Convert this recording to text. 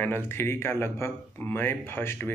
Channel 3 का लगभग मई first week.